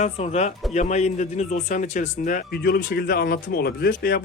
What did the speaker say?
Sonra yamayı indirdiğiniz dosyanın içerisinde videolu bir şekilde anlatım olabilir veya